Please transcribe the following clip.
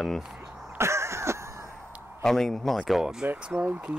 I mean, my God. Next monkey.